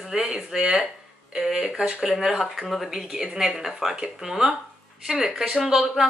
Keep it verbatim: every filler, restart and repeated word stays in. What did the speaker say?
İzleye izleye e, kaş kalemleri hakkında da bilgi edine edine fark ettim onu. Şimdi kaşım dolduktan